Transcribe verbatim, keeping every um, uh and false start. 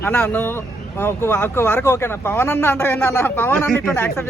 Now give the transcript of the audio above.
అన్న నువ్వు ఒక ఒక వరకు ఓకేనా? పవన్ అన్న అంటే ఏందన్న? పవన్ అన్న ఇప్పుడు యాక్సెప్ట్.